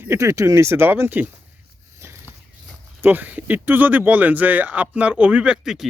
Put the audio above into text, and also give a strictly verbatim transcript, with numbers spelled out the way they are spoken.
একটু একটু নিচে দাঁড়াবেন কি? তো একটু যদি বলেন যে আপনার অভিব্যক্তি কি?